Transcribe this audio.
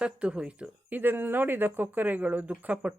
ಸತ್ತು ಹೋಯಿತು. ಇದನ್ನು ನೋಡಿದ ಕೊಕ್ಕರೆಗಳು ದುಃಖಪಟ್ಟು.